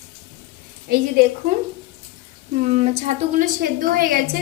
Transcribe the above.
এই যে দেখুন, ছাতুগুলো সেদ্ধ হয়ে গেছে।